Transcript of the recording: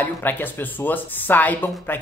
para que as pessoas saibam, para